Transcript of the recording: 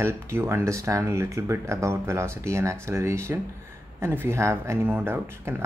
Helped you understand a little bit about velocity and acceleration. And if you have any more doubts, you can